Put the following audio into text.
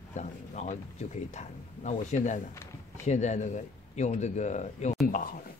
这样子，然后就可以弹。那我现在呢？现在那个用把好了。